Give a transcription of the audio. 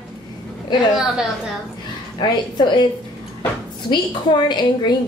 All right, so it's sweet corn and green